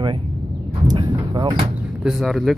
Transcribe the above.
Anyway, well, this is how it looks.